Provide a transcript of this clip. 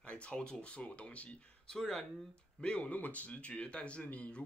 来操作所有东西。虽然没有那么直觉，但是你如